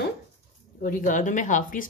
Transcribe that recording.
Oregano मैं half T.